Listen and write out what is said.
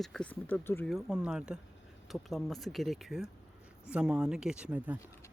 Bir kısmı da duruyor. Onlar da toplanması gerekiyor. Zamanı geçmeden.